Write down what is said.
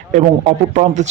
এবং অপর প্রান্তে।